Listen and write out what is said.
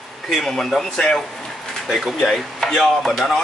Khi mà mình đóng sale thì cũng vậy, do mình đã nói.